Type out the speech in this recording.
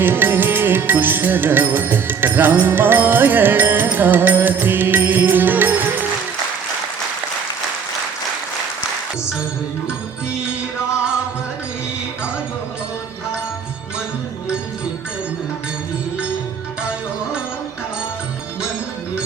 कुशलव रामायण गाती. सरयू तीरावरी अयोध्या, मन निर्मित नगरी अयोध्या, मन.